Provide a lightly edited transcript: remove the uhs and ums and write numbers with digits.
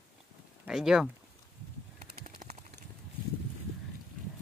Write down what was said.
Пойдем.